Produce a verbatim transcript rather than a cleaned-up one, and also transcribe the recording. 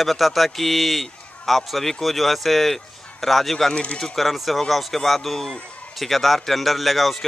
बताता कि आप सभी को जो है से राजीव गांधी विद्युतकरण से होगा, उसके बाद वो ठेकेदार टेंडर लेगा, उसके।